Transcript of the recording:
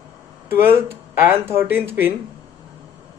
12th and 13th pin.